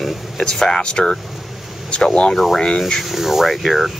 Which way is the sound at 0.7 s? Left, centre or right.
Left.